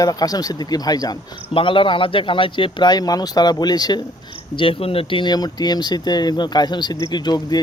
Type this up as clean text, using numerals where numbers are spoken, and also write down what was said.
কাসেম সিদ্দিকী ভাইজান। বাংলার আনাচে কানাচে প্রায় মানুষ তারা বলেছে যে এখন টিএমসিতে কাসেম সিদ্দিকী যোগ দিয়ে।